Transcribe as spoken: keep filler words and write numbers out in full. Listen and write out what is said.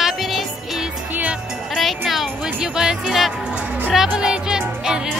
Happiness is here right now with you, Valentina, travel agent and real.